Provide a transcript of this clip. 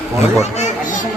പോട്ടെ.